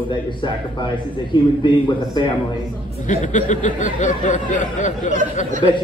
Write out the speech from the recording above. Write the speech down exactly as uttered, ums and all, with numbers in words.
That your sacrifice is a human being with a family. I bet you.